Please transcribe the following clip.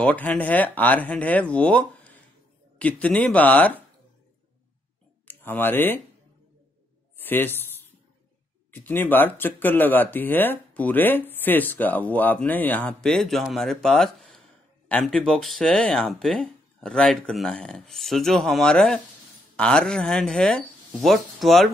Short hand है, are hand है, वो कितनी बार हमारे फेस, कितनी बार चक्कर लगाती है पूरे फेस का, वो आपने यहाँ पे जो हमारे पास एम्प्टी बॉक्स है यहाँ पे राइट करना है। सो जो हमारा are hand है वो 12।